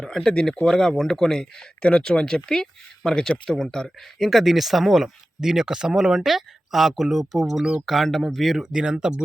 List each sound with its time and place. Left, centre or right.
0.0 s speech: centre
4.3 s speech: centre
8.6 s speech: centre